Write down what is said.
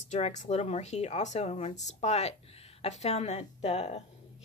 Directs a little more heat also in one spot. I found that the